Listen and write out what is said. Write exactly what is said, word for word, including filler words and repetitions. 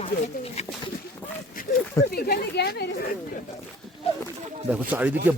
দেখো চারিদিকে।